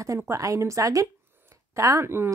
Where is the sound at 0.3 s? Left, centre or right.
Right.